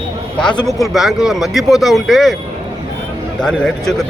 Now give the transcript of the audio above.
పాసుబుక్కులు బ్యాంకులలో మగ్గిపోతూ ఉంటే దాన్ని రైతు చేతిలో.